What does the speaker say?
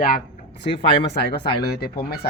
อยากซื้อไฟมาใส่ก็ใส่เลย แต่ผมไม่ใส่